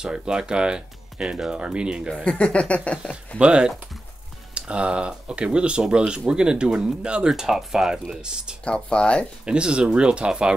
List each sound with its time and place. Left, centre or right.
0.0 s speech: centre
2.2 s speech: left
3.3 s speech: centre
7.3 s speech: centre
8.6 s speech: left
9.5 s speech: centre